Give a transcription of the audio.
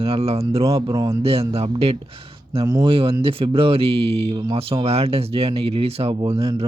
நாளில் வந்துடும். அப்புறம் வந்து அந்த அப்டேட், இந்த மூவி வந்து பிப்ரவரி மாதம் வேலண்டைன்ஸ் டே அன்றைக்கி ரிலீஸ் ஆக போகுதுன்ற.